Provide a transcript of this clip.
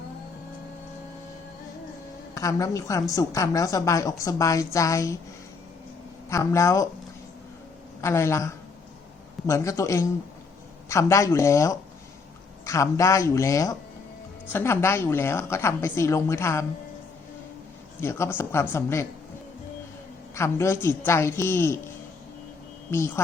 ทำแล้วมีความสุขทำแล้วสบายอกสบายใจ ทำแล้ว อะไรล่ะ เหมือนกับตัวเอง ทำได้อยู่แล้ว ทำได้อยู่แล้ว ฉันทำได้อยู่แล้ว ก็ทำไปสิลงมือทำเดี๋ยวก็ประสบความสำเร็จ ทำด้วยจิตใจที่ มีความ